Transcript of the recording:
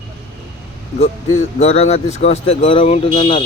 గౌరవంగా తీసుకువస్తే గౌరవం ఉంటుందన్నారు.